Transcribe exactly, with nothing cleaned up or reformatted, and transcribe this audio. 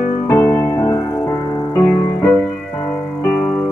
(no speech)